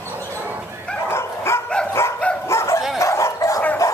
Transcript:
Janet.